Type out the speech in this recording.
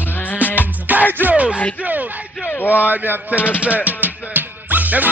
Sky Juice. Boy, me I tell you, say. Them.